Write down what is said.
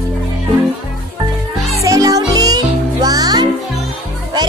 Say loudly. 1.